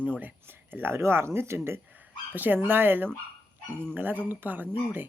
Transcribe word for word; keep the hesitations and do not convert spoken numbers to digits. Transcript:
എല്ലാവരും അറിഞ്ഞിട്ടുണ്ട്. പക്ഷെ എന്തായാലും നിങ്ങളതൊന്ന് പറഞ്ഞൂടെ?